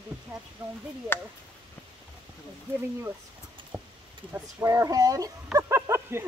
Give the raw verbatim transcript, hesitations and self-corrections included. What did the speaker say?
Be captured on video. Is giving you a, a square head.